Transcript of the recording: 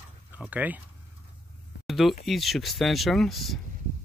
Okay. Do each extensions.